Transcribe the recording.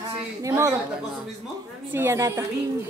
Ni modo. Sí, Anata.